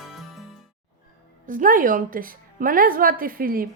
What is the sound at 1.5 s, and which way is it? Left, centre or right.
Speech, right.